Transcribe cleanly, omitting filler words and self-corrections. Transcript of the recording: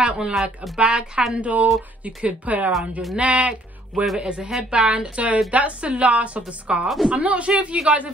On like a bag handle, you could put it around your neck, wear it as a headband. So that's the last of the scarf. I'm not sure if you guys have